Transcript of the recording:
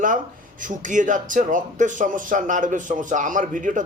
শুকিয়ে যাচ্ছে, রক্তের সমস্যা, নার্ভের সমস্যা। আমার ভিডিওটা।